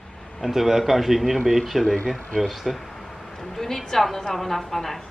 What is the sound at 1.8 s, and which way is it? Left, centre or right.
Speech, left.